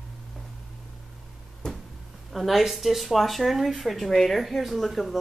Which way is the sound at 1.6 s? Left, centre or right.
Centre.